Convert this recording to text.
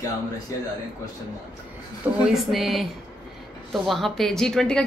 क्या हम रशिया जा रहे हैं? Question mark. तो इसने तो वहाँ पे G20 का।